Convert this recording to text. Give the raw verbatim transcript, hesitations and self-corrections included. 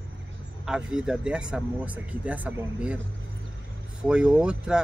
A vida dessa moça aqui, dessa bombeiro, foi outra.